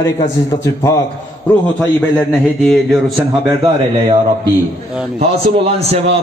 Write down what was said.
Aziz Latif Pak ruhu tayyibelerine hediye ediyoruz. Sen haberdar eyle ya Rabbi. Amin. Hasıl olan sevap.